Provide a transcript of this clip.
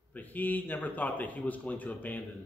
But he never thought that he was going to abandon.